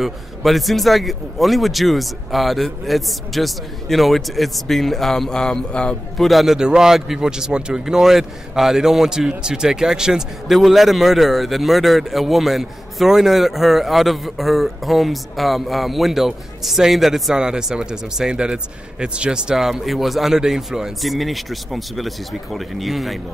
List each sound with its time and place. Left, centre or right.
0.0 s a man's voice: centre
6.1 s a man's voice: centre